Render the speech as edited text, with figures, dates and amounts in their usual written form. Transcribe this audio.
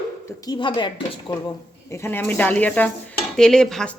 তো কিভাবে অ্যাডজাস্ট করব? এখানে আমি ডালিয়াটা তেলে।